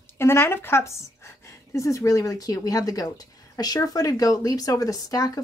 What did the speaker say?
In the Nine of Cups, this is really, really cute. We have the goat. A surefooted goat leaps over the stack of